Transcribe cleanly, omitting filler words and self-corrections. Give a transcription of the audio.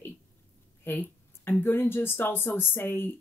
Okay, I'm going to just also say